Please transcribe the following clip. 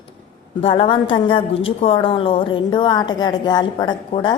బలవంతంగా గుంజుకోవడంలో రెండో ఆటగాడి గాలిపడగ కూడా.